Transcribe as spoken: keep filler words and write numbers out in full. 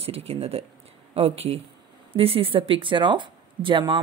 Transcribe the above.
ിരിക്കുന്നത്. Okay, this is the picture of Jama.